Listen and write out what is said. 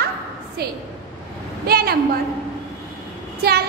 છે. 2 નંબર, ચાલો.